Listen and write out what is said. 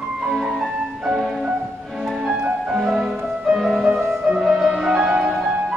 (no speech)